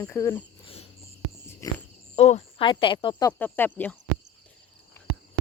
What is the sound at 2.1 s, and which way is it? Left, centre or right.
Speech, left.